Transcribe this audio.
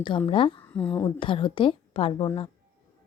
আমরা উদ্ধার হতে পারবো না।